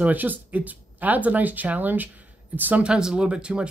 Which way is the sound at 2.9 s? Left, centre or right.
Centre.